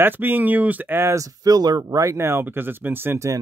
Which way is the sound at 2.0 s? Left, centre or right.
Right.